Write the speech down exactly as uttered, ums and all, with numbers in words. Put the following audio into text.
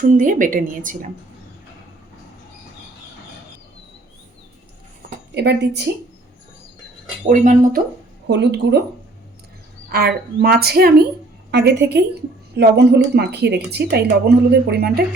দিয়ে বেটে নিয়েছিলাম। এবার দিচ্ছি পরিমাণ মতো হলুদ গুঁড়ো। আর মাছে আমি আগে থেকেই লবণ হলুদ মাখিয়ে রেখেছি, তাই লবণ হলুদের পরিমাণটা।